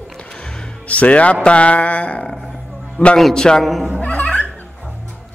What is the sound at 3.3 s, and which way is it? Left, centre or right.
Speech, centre.